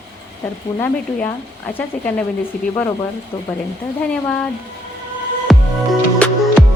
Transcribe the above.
तर पुन्हा भेटूया अशाच एका नवीन रेसिपीबरोबर. तोपर्यंत धन्यवाद.